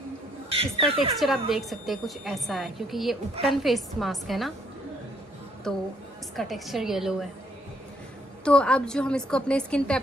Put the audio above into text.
इसका टेक्सचर आप देख सकते हैं कुछ ऐसा है, क्योंकि ये उपटन फेस मास्क है ना, तो इसका टेक्सचर येलो है। तो अब जो हम इसको अपने स्किन पे।